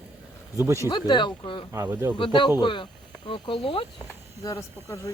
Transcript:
Зубочисткою, да? Виделкою. А, виделкою. Поколоть. Виделкою колоть. Зараз покажу.